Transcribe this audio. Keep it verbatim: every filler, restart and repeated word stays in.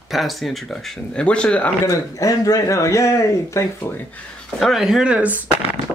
Past the introduction, and which I'm gonna end right now. Yay! Thankfully. All right, here it is.